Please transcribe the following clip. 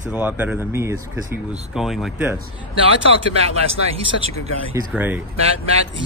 It a lot better than me is because he was going like this. Now, I talked to Matt last night. He's such a good guy. He's great. Matt.